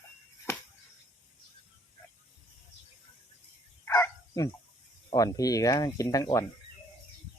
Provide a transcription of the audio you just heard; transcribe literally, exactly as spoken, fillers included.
อืม อ่อนพี่อีกแล้วกินทั้งอ่อน